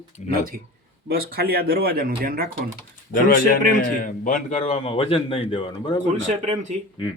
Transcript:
નથી. બસ ખાલી આ દરવાજાનું ધ્યાન રાખવાનું. ખુલશે પ્રેમથી. દરવાજાને બંધ કરવામાં વજન નહીં દેવાનું, બરાબર ને? ખુલશે પ્રેમથી.